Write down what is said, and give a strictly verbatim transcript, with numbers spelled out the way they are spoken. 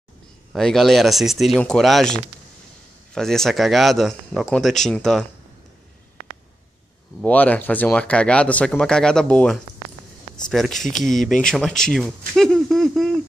Aí, galera, vocês teriam coragem de fazer essa cagada? Não conta tinta, ó. Bora fazer uma cagada, só que uma cagada boa. Espero que fique bem chamativo.